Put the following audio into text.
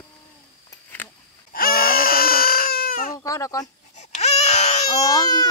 Có đâu con. Không.